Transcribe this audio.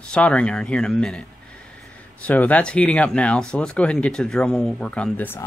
soldering iron here in a minute. So that's heating up now. So let's go ahead and get to the Dremel. We'll work on this